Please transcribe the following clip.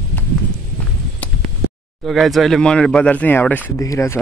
So guys अहिले मनोहरी बजार चाहिँ यहाँबाट यस्तो देखिरहेको छ।